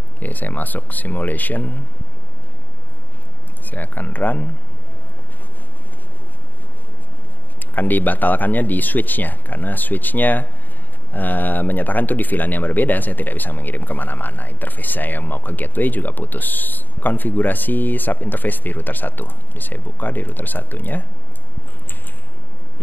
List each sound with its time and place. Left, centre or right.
0.2 s speech: left
3.6 s speech: left
7.7 s speech: left